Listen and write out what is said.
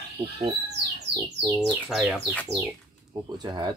Pupuk saya, pupuk jahat.